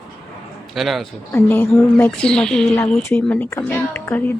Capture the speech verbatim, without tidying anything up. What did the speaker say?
એના આંસુ. અને હું મેક્સીમાં કેવી લાગુ છું એ મને કમેન્ટ કરી.